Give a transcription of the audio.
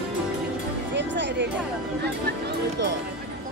Same side.